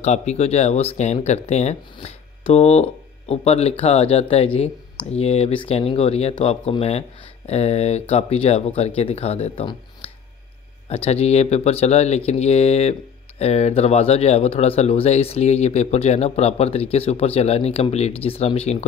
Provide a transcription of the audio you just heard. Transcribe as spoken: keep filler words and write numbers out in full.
Copy को जो है वो स्कैन करते हैं तो ऊपर लिखा आ जाता है जी। ये अभी स्कैनिंग हो रही है तो आपको मैं कॉपी जो है वो करके दिखा देता हूँ। अच्छा जी, ये पेपर चला, लेकिन ये दरवाज़ा जो है वो थोड़ा सा लूज़ है, इसलिए ये पेपर जो है ना प्रॉपर तरीके से ऊपर चला नहीं कंप्लीट, जिस तरह मशीन को।